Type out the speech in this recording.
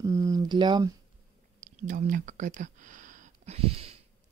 для... Да, у меня какая-то.